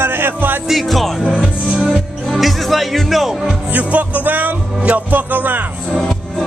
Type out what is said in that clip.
Got an FID card. He's just letting you know, you fuck around, you fuck around.